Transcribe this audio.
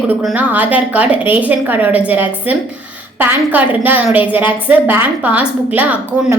கொடுக்கணும்னா Aadhaar card, ration கார்டோட xerox, pan card இருந்தால் அதனுடைய ஜெராக்ஸு, பேங்க் பாஸ்புக்கில் அக்கௌண்ட்.